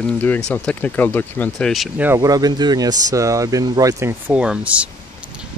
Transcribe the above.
Doing some technical documentation. Yeah, what I've been doing is I've been writing forms.